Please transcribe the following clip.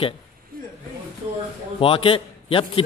It. Walk it. Yep, keep.